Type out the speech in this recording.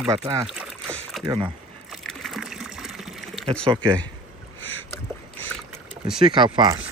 But you know, it's okay. You see how fast.